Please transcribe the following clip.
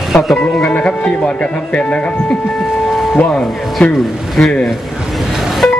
เอาตกลงกันนะครับ คีย์บอร์ดกับทรัมเป็ตนะครับ One, two, three.